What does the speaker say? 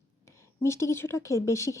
মিষ্টি কিছুটা বেশি।